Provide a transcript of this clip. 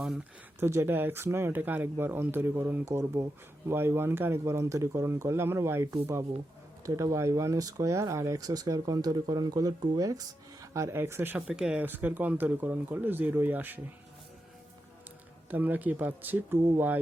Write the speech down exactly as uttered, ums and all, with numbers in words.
তো যেটা এক্স নয়, ওটাকে আরেকবার অন্তরীকরণ করব। ওয়াই ওয়ানকে আরেকবার অন্তরীকরণ করলে আমরা ওয়াই টু পাবো। তো এটা Y one square, আর এক্স স্কোয়ারকে অন্তরীকরণ করলে টু এক্স, আর এক্সের সাপেক্ষে এক্স স্কোয়ারকে অন্তরীকরণ করলে জিরোই আসে। তো আমরা কি পাচ্ছি? Two Y.